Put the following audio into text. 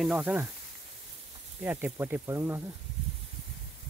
No xwb na. Peb tes puav tes puav zoo no xwb.